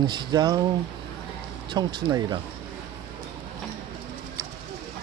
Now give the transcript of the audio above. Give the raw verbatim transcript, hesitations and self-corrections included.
시장 청춘의 일학.